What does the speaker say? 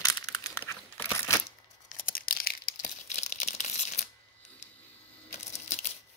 (no speech)